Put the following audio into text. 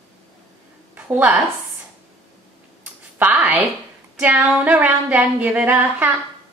Plus 5, down, around, and give it a hat.